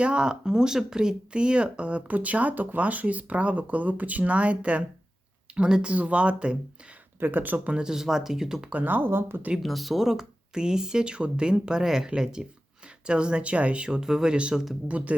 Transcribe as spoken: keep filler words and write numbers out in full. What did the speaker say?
Може прийти е, початок вашої справи, коли ви починаєте монетизувати. Наприклад, щоб монетизувати YouTube канал, вам потрібно сорок тисяч годин переглядів. Це означає, що от ви вирішили бути.